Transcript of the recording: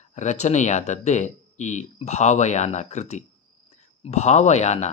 ರಚನೆಯಾದದ್ದೇ ಈ ಭಾವಯಾನ ಕೃತಿ. ಭಾವಯಾನ.